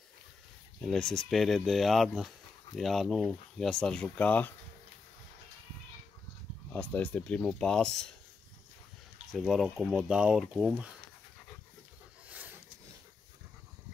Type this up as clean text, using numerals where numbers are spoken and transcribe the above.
Ele se sperie de ea, ea nu, ea s-ar juca. Asta este primul pas. Se vor acomoda oricum.